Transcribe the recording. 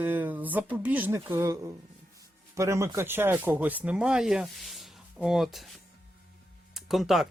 Запобіжник перемикача якогось немає. От. Контакт.